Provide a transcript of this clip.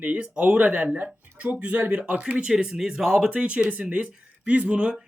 Aura derler. Çok güzel bir akım içerisindeyiz. Rabıta içerisindeyiz. Biz bunu